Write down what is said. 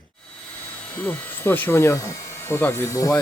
Ну, сточування отак відбувається.